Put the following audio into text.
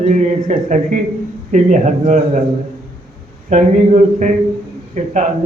याच्यासाठी त्यांनी हातभार लावला. चांगली गोष्ट आहे. त्याचा.